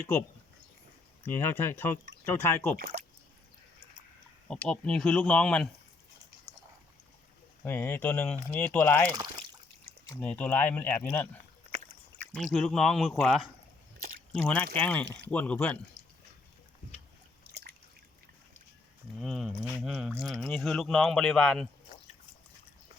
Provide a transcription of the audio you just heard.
กบ นี่เจ้าชายกบ อบอบนี่คือลูกน้องมัน นี่ตัวหนึ่งนี่ตัวร้าย นี่ตัวร้ายมันแอบอยู่นั่น นี่คือลูกน้องมือขวา นี่หัวหน้าแก๊งนี่อ้วนกว่าเพื่อน นี่คือลูกน้องบริวาร